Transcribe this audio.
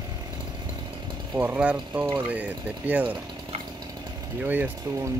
Forrar todo de piedra. Y hoy estuvo un